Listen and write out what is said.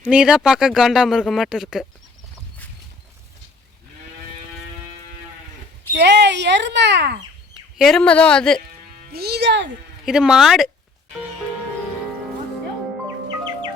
நீ தான் பார்க்க காண்டாமிருகம் மட்டும் இருக்கு. ஏய் எருமை. எருமைதோ அது. நீதான் அது. இது மாடு.